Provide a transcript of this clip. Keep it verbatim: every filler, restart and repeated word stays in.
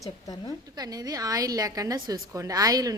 చెప్తాను. అనేది ఆయిల్ లేకుండా చూసుకోండి. ఆయిల్.